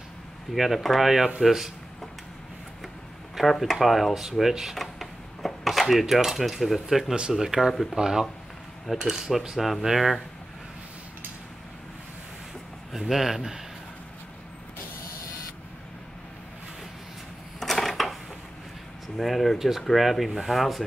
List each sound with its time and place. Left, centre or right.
0.5 s speech: centre
1.4 s cutlery: centre
3.3 s speech: centre
4.7 s cutlery: centre
7.2 s speech: right
7.4 s cutlery: centre
9.6 s speech: centre
13.1 s cutlery: centre
17.6 s a sound: centre
19.1 s speech: centre